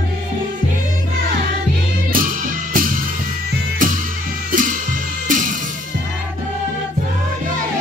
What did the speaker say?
(no speech)